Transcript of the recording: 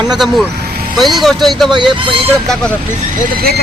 भांडणाचं मूळ पहिली गोष्ट इथं इकडे दाखवा सर प्लीज. हे.